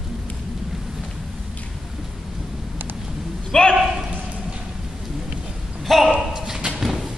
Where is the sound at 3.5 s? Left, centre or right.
Centre.